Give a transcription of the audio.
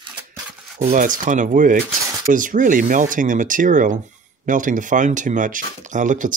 Although it's kind of worked, it was really melting the material, melting the foam too much. I looked at